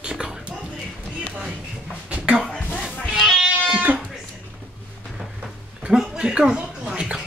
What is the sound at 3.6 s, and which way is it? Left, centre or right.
Sheep, right.